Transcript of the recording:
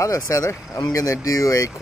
Auto Center. I'm gonna do a